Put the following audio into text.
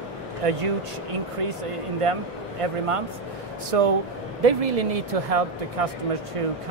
A huge increase in them every month. So they really need to help the customers to